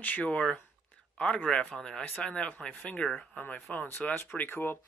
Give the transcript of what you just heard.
Your autograph on there. I signed that with my finger on my phone, so that's pretty cool.